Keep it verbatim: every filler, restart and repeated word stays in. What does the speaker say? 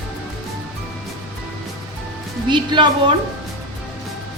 Bit লবণ।